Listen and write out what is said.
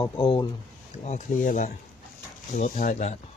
បងប្អូនទាំងអស់គ្នាបាទងត់ហើយបាទ។